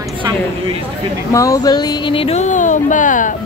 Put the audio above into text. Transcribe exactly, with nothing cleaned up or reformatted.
Mau beli ini dulu, Mbak.